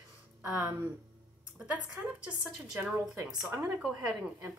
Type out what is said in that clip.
But that's kind of just such a general thing. So I'm going to go ahead and